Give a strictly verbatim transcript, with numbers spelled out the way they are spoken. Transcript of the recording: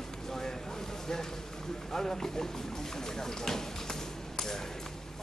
Oh, yeah. Yeah. I have to Yeah.